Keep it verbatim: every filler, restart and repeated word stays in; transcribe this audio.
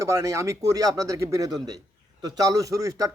পারেনি, আমি করি, আপনাদেরকে বিনোদন দেই। তো চালু শুরু স্টার্ট।